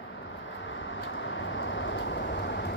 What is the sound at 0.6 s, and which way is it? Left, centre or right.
Vehicle, left.